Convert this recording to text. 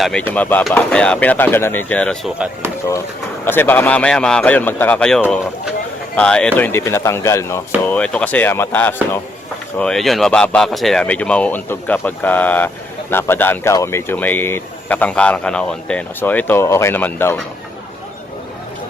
Medyo mababa. Kaya pinatanggal na ni General Sukat, no? So, kasi baka mamaya mga kayon, magtaka kayo, ito hindi pinatanggal, no? So ito kasi mataas, no? So yun, mababa kasi, medyo mauuntog ka pagka napadaan ka o medyo may katangkaran ka na onte, no? So ito okay naman daw, no?